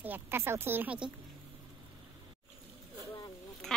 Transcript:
एत्ता शौकीन है कि।